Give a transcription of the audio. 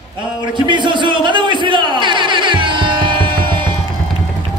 아, 우리 김민수 선수 만나보겠습니다.